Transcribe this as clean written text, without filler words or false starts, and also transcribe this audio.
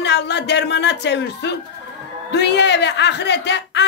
Allah dermana çevirsin. Dünya ve ahirete.